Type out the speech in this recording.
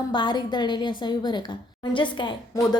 बारीक दळलेली असावी बरं का. म्हणजेच काय, मोदक.